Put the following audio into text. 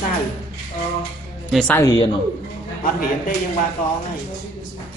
សៅរ៍ ថ្ងៃសៅរ៍រៀនហ៎? អត់រៀនទេយើងវ៉ាកងហើយ។